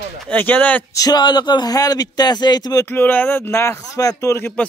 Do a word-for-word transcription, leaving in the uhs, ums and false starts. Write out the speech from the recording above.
Akalar, chiroyli qilib har bittasi aytib o'tilaveradi. Narx sifat to'g'ri kelib.